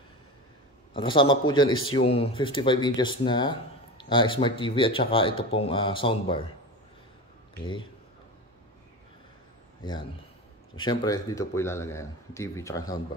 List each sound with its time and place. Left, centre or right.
0.9 s speech: centre
1.7 s a man's voice: left
2.0 s speech: centre
10.8 s speech: centre